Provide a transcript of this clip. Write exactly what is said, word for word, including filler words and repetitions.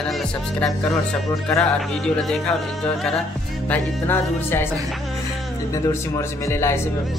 Channel subscribe करो और support करा और वीडियो ला देखा और एंजॉय करा। भाई इतना दूर से आए, इतने दूर से मोर से मिले ला ऐसे।